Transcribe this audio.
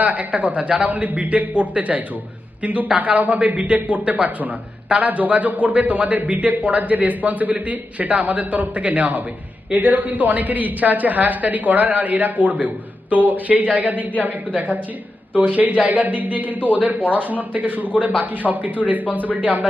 একটা কথা, যারা only B Tech পড়তে চাইছো কিন্তু টাকার অভাবে বিটেক পড়তে পারছো না, তারা যোগাযোগ করবে। তোমাদের বিটেক পড়ার যে রেসপন্সিবিলিটি সেটা আমাদের তরফ থেকে নেওয়া হবে। এদেরও কিন্তু অনেকেরই ইচ্ছা আছে হায়ার স্টাডি করার, আর এরা করবেও। তো সেই জায়গার দিক দিয়ে আমি একটু দেখাচ্ছি। তো সেই জায়গার দিক দিয়ে কিন্তু ওদের পড়াশোনার থেকে শুরু করে বাকি সবকিছুর রেসপন্সিবিলিটি আমরা।